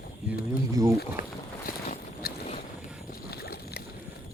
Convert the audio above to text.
เหยื่อยังอยู่